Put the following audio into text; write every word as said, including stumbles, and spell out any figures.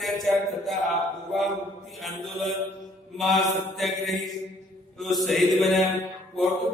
અત્યાચાર થતા આ ગોવા મુક્તિ આંદોલનમાં સત્યાગ્રહી શહીદ બન્યા.